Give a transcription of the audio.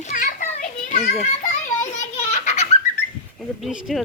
এই যে বৃষ্টি।